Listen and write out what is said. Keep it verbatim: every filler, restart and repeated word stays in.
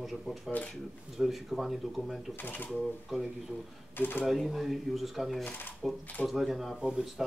Może potrwać zweryfikowanie dokumentów naszego kolegi z, z Ukrainy i uzyskanie po, pozwolenia na pobyt stały.